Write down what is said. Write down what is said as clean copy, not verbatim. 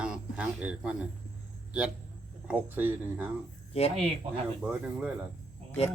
หางเอกมันนี่764นี่หาง เจ็ด พระเอกบ่ครับ เบอร์หนึ่งเลยล่ะ 7